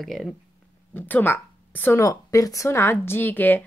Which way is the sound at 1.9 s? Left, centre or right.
Left.